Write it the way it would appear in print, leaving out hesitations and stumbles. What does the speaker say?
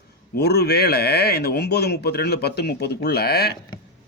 ஒருவேளை இந்த 9:32 10:30க்குள்ளே.